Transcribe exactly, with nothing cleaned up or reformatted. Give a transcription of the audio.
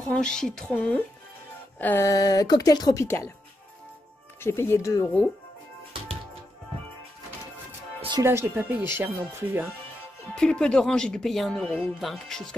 Orange citron, euh, cocktail tropical. J'ai payé deux euros. Celui-là, je ne l'ai pas payé cher non plus. Hein. Pulpe d'orange, j'ai dû payer un euro vingt, quelque chose comme